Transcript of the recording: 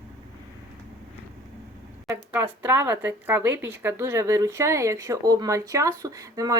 Така страва, така випічка дуже виручає, якщо обмаль часу, немає.